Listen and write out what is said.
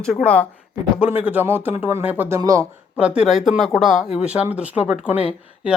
నుంచి కూడా ఈ డబ్బులు మీకు జమ అవుతున్నటువంటి నేపథ్యంలో ప్రతి రైతన్న కూడా ఈ విషయాన్ని దృష్టిలో పెట్టుకొని ఈ